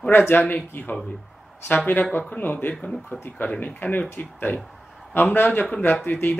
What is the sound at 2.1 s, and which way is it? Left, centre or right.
Speech, left.